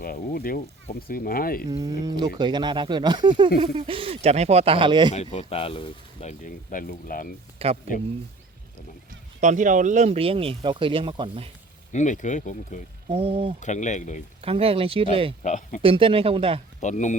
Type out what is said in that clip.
ว่าอู้เดี๋ยวผมซื้อมาให้ อืมลูกเขยก็น่ารักด้วยเนาะ จัดให้พ่อตาเลย ให้พ่อตาเลย ได้เลี้ยงได้ลูกหลาน ครับผม ตอนนั้น ตอนที่เราเริ่มเลี้ยงนี่ เราเคยเลี้ยงมาก่อนไหม ไม่เคยผมเคย โอ้ ครั้งแรกเลย ครั้งแรกในชีวิตเลย ครับ ตื่นเต้นไหมครับคุณตา ตอนหนุ่ม